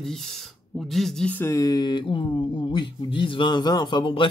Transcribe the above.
10. Ou 10, 10 et... Ou 10, 20, 20, enfin bon bref.